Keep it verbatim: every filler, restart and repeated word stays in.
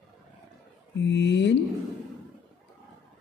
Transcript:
云。